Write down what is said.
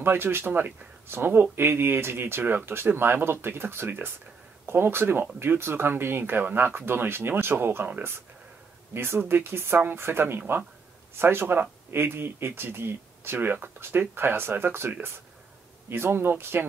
売中止となり、その後 ADHD 治療薬として前戻ってきた薬です。この薬も流通管理委員会はなく、どの医師にも処方可能です。リスデキサンフェタミンは最初から ADHD 治療薬として開発された薬です。依存の危険。